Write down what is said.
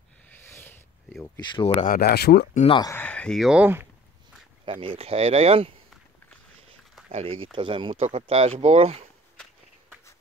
Jó kis ló ráadásul. Na, jó. Reméljük, helyre jön. Elég itt az önmutogatásból.